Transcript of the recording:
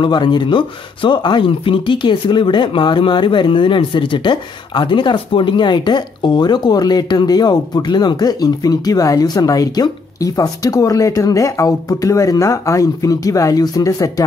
പറഞ്ഞിരുന്നു. സോ ആ ഇൻഫിനിറ്റി കേസുകൾ ഇവിടെ മാറി മാറി വരുന്നതിനനുസരിച്ചിട്ട് അതിന് കറസ്പോണ്ടിങ് ആയിട്ട് ഓരോ കോറിലേറ്ററിന്റെയും ഔട്ട്പുട്ടിൽ നമുക്ക് ഇൻഫിനിറ്റി വാല്യൂസ് ഉണ്ടായിരിക്കും. ഈ ഫസ്റ്റ് കോറിലേറ്ററിന്റെ ഔട്ട്പുട്ടിൽ വരുന്ന ആ ഇൻഫിനിറ്റി വാല്യൂസിന്റെ സെറ്റ്.